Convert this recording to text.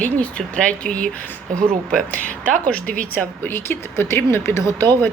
Інвалідністю третьої групи. Також дивіться, які потрібно підготовити.